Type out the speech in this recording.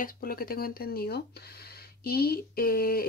Por lo que tengo entendido. Y